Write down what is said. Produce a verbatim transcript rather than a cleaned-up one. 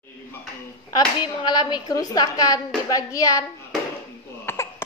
Abi mengalami kerusakan di bagian.